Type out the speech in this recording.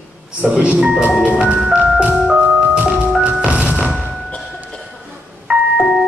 С обычными проблемами.